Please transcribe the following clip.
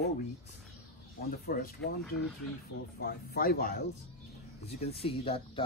4 weeks on the first 1, 2, 3, 4, 5, 5 aisles. As you can see that.